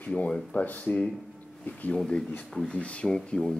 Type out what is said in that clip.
Qui ont un passé et qui ont des dispositions, qui ont une